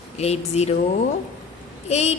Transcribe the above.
80 8.